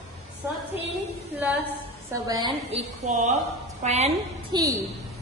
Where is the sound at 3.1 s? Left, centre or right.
Right.